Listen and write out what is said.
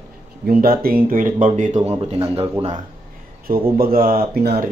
Yung dating toilet bowl dito mga bro, tinanggal ko na. So kumbaga.